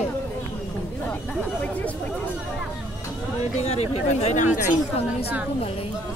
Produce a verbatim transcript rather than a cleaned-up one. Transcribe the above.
गारि फैबाथाय दाम जायो। थांनोसै खोमालै।